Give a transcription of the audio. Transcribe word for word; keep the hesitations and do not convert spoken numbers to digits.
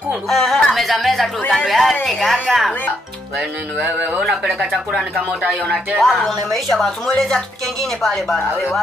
Meza meza tu kando yake kaka. Wewe nini wewe, wewe unapeleka chakula ni kama utaiona tena. Wangu umeisha bana, tumueleze kitu kingine pale bana. Wewe.